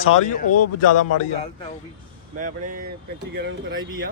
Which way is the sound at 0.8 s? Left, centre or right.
Left.